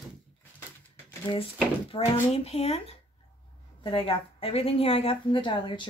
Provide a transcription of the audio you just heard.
This brownie pan that I got, everything here I got from the Dollar Tree.